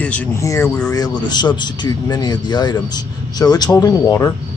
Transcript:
Is in here we were able to substitute many of the items. So it's holding water.